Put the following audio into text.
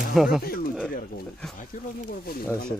ഉള്ളൂ, ഇച്ചിരി ഇറക്കമുള്ളൂ. ബാക്കിയുള്ളതൊന്നും കുഴപ്പമൊന്നുമില്ല. ശരി.